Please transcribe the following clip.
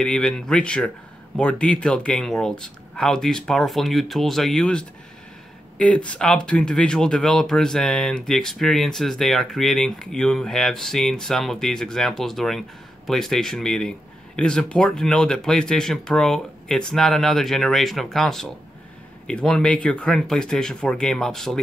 Even richer, more detailed game worlds. How these powerful new tools are used, it's up to individual developers and the experiences they are creating. You have seen some of these examples during PlayStation meeting. It is important to know that PlayStation Pro, it's not another generation of console. It won't make your current PlayStation 4 game obsolete.